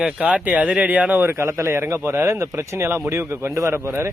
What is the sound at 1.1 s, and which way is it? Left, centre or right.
Speech, right.